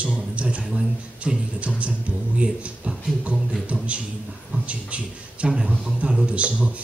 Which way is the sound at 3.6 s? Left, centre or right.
Right.